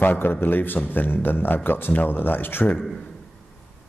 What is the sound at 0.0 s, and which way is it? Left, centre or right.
A man's voice, left.